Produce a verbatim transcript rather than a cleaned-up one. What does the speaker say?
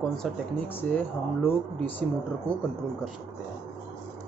कौन सा टेक्निक से हम लोग डीसी मोटर को कंट्रोल कर सकते हैं।